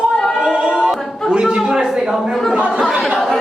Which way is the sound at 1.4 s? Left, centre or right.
Centre.